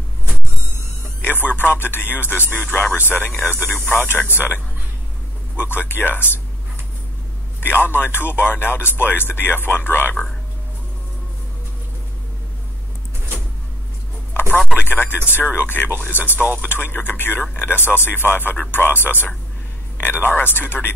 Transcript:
If we're prompted to use this new driver setting as the new project setting, we'll click Yes. The online toolbar now displays the DF1 driver. A properly connected serial cable is installed between your computer and SLC 500 processor, and an RS-232